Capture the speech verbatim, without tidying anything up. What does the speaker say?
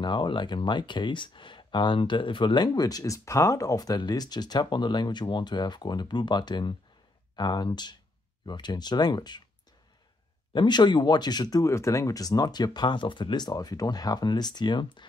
Now, like in my case. And uh, if your language is part of that list, just tap on the language you want to have, go on the blue button, and you have changed the language. Let me show you what you should do if the language is not yet part of the list, or if you don't have a list here.